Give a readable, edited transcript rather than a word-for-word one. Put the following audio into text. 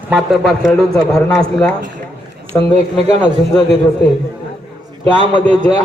मातब्बर खेळाडूंचा भरणा असलेला संघ एकमेकांना झुंज देत होते. त्यामध्ये जय.